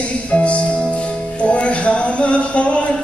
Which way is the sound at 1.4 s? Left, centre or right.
Left.